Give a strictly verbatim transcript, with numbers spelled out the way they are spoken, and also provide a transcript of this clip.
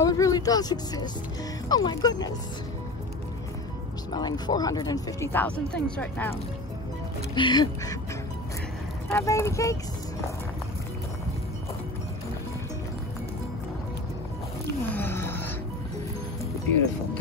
It really does exist. Oh my goodness. I'm smelling four hundred fifty thousand things right now. Hi, baby cakes. Oh, the beautiful.